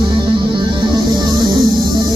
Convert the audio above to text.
(no speech)